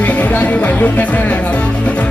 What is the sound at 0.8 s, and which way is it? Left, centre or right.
Speech, left.